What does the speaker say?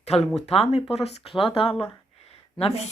Талмутами порозкладала на.